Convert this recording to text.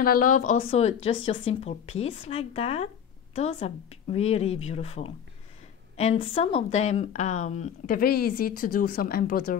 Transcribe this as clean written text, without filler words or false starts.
And I love also just your simple piece like that. Those are really beautiful. And some of them, they're very easy to do some embroidery.